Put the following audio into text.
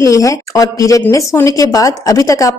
ली है और period miss होने के बाद अभी तक आप।